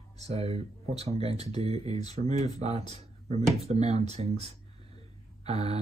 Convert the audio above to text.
So what I'm going to do is remove that, remove the mountings, and